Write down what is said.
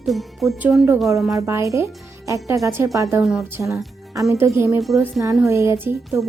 তো প্রচণ্ড গরম, আর বাইরে একটা গাছের পাতাও নড়ছে না। আমি তো ঘেমে পুরো স্নান হয়ে গেছি। তো।